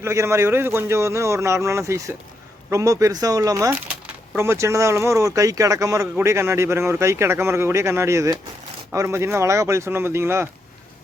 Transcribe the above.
வைக்கிற மாதிரி வரும். இது கொஞ்சம் வந்து ஒரு நார்மலான சைஸு, ரொம்ப பெருசாகவும் இல்லாமல் ரொம்ப சின்னதாகவும் இல்லாமல் ஒரு கைக்கு அடக்கமாக இருக்கக்கூடிய கண்ணாடி பாருங்கள். ஒரு கைக்கு அடக்கமாக இருக்கக்கூடிய கண்ணாடி அது. அப்புறம் பார்த்தீங்கன்னா வளகாப்பள்ளி சொன்னோம் பார்த்தீங்களா.